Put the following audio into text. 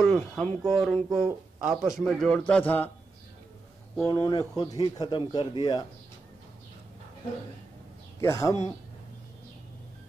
हमको और उनको आपस में जोड़ता था, वो उन्होंने खुद ही ख़त्म कर दिया कि हम।